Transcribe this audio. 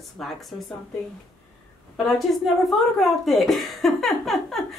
Slacks or something, but I just never photographed it.